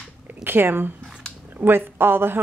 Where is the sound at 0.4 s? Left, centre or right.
Right.